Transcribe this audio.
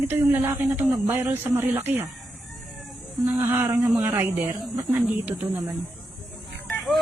Ito yung lalaki na itong nag-viral sa Marilaque ah. Nangaharang ng mga rider. Ba't nandito to naman?